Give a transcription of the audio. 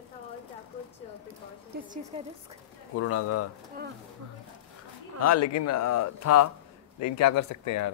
था और क्या कुछ प्रिकॉशन? किस चीज़ का रिस्क? कोरोना का। हाँ, लेकिन था, लेकिन क्या कर सकते हैं यार।